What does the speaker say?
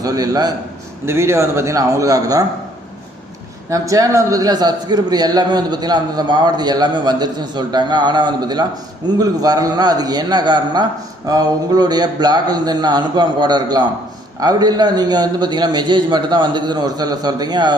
சொல்லிடலாம். இந்த வீடியோ வந்து பார்த்திங்கன்னா அவங்களுக்காக தான். நம்ம சேனல் வந்து பார்த்திங்கன்னா சப்ஸ்கிரைபர் எல்லாமே வந்து பார்த்திங்கன்னா அந்தந்த மாவட்டத்துக்கு எல்லாமே வந்துருச்சுன்னு சொல்லிட்டாங்க. ஆனால் வந்து பார்த்திங்கன்னா உங்களுக்கு வரலைன்னா அதுக்கு என்ன காரணம்னா உங்களுடைய பிளாக்லேருந்து என்ன அனுப்பாமல் கூட இருக்கலாம். அப்படி இல்லை நீங்கள் வந்து பார்த்திங்கன்னா மெசேஜ் மட்டும் தான் வந்துக்குதுன்னு ஒரு சிலர் சொல்கிறீங்க.